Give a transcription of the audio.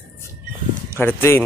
அடுத்து.